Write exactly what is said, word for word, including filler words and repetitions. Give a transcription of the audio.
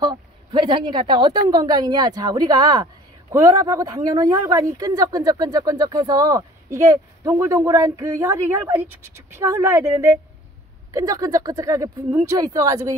부회장님 갔다 어떤 건강이냐. 자, 우리가 고혈압하고 당뇨는 혈관이 끈적끈적끈적끈적해서 이게 동글동글한 그 혈이 혈관이 축축축 피가 흘러야 되는데 끈적끈적끈적하게 뭉쳐 있어가지고.